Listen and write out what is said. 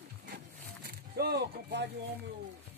Sou compadre, o homem.